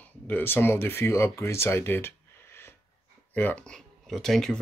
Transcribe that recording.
Some of the few upgrades I did. Yeah, so thank you.